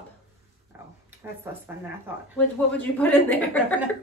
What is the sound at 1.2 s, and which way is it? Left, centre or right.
Speech, centre.